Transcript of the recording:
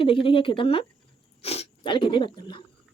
দেখে দেখে খেতাম না, তাহলে খেতেই পারতাম না।